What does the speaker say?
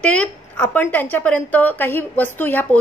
ते आपण त्यांच्यापर्यंत काही वस्तू ह्या.